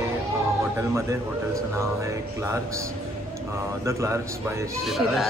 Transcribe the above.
हॉटेलमध्ये. हॉटेलचं नाव आहे Clarks, the Clarks by Shiraz.